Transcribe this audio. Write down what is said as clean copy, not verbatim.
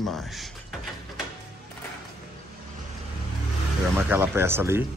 Marcha. Tiramos aquela peça ali.